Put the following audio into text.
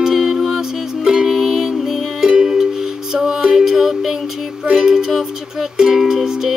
Was his money in the end. So I told Bing to break it off to protect his dear.